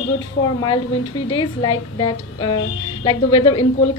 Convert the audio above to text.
Good for mild wintry days like the weather in Kolkata.